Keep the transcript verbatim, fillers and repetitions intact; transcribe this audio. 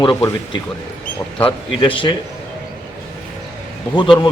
উপর ভিত্তি করে, অর্থাৎ এই দেশে বহু ধর্ম।